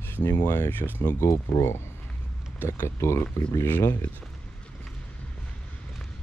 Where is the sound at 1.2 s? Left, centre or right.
Left.